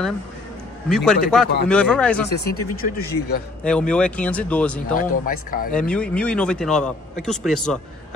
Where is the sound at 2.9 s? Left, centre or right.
Left.